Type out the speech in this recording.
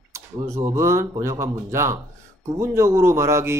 오늘 수업은 번역한 문장 부분적으로 말하기.